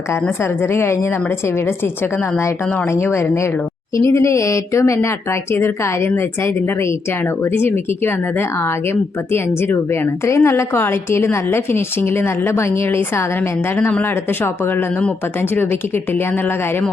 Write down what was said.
കാരണം സർജറി കഴിഞ്ഞ് നമ്മുടെ ചെവിയുടെ സ്റ്റിച്ചൊക്കെ നന്നായിട്ടൊന്ന് ഉണങ്ങി വരുന്നേ ഉള്ളൂ. ഇനി ഇതിൽ ഏറ്റവും എന്നെ അട്രാക്ട് ചെയ്തൊരു കാര്യം എന്ന് വെച്ചാൽ ഇതിന്റെ റേറ്റ് ആണ്. ഒരു ജിമിക്കിക്ക് വന്നത് ആകെ 35 രൂപയാണ്. ഇത്രയും നല്ല ക്വാളിറ്റിയിൽ നല്ല ഫിനിഷിങ്ങിൽ നല്ല ഭംഗിയുള്ള ഈ സാധനം എന്തായാലും നമ്മൾ അടുത്ത ഷോപ്പുകളിലൊന്നും 35 രൂപയ്ക്ക് കിട്ടില്ല എന്നുള്ള കാര്യം.